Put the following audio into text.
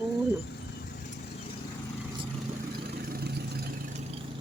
No.